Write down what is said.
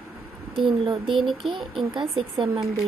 దీనికి ఇంకా 6 mm.